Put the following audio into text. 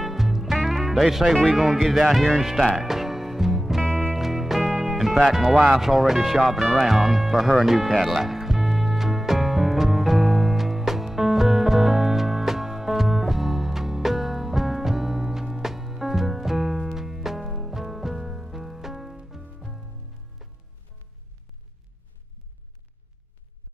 They say we're going to get it out here in stacks. In fact, my wife's already shopping around for her new Cadillac.